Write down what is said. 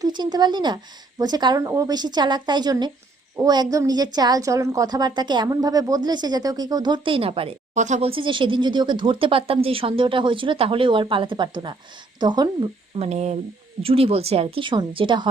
তুই চিনতে পারলি না? বলছে কারণ ও বেশি চালাক, তাই জন্যে ও একদম নিজের চাল চলন কথাবার্তাকে এমনভাবে বদলেছে যাতে ওকে কেউ ধরতেই না পারে। কথা বলছে যে সেদিন যদি ওকে ধরতে পারতাম, যেই সন্দেহটা হয়েছিল, তাহলে ও আর পালাতে পারতো না। তখন মানে জুনি বলছে আর কি, শোন, যেটা।